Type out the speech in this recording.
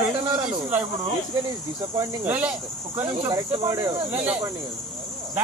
ఇప్పుడు? Basically disappointing. లేలే, ఒక్క నిమిషం. Correct word. లేలే. డిసప్పాయింటింగ్.